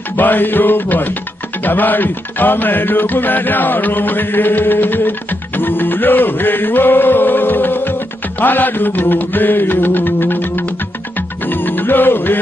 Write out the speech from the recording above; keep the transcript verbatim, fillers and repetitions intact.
Boy oh boy, Jabari, ọmọ ìlú mẹ́ta ọ̀run ire. Wúlò eriwo, aládùúgbò mẹ́yò. Wúlò.